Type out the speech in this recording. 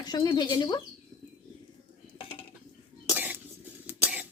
একসঙ্গে ভেজে নেব।